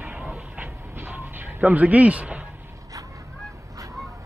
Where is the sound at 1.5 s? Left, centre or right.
Right.